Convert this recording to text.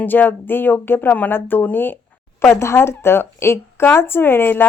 म्हणजे अगदी योग्य प्रमाणात दोन्ही पदार्थ एकाच वेळेला.